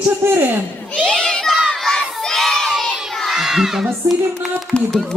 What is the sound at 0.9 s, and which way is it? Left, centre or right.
Crowd, centre.